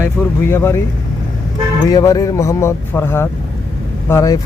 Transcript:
Baruipur ভুইয়াবাড়ির Mohammad Farhad. Baruipur.